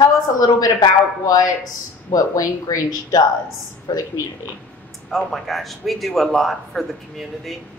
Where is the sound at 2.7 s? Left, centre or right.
Left.